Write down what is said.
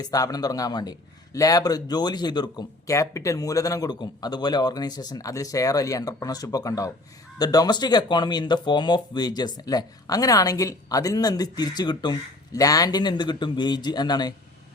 സ്ഥാപനം തുടങ്ങാൻ വേണ്ടി. ലേബർ, ജോലി ചെയ്തു കൊടുക്കും. ക്യാപിറ്റൽ, മൂലധനം കൊടുക്കും. അതുപോലെ ഓർഗനൈസേഷൻ, അതിൽ ഷെയർ അല്ലെങ്കിൽ എന്റർപ്രണർഷിപ്പ് ഒക്കെ ഉണ്ടാവും. The domestic economy in the form of wages, അല്ലേ? അങ്ങനെയാണെങ്കിൽ അതിൽ നിന്ന് എന്ത് തിരിച്ചു കിട്ടും? ലാൻഡിന് എന്ത് കിട്ടും? വേജ് എന്താണ്?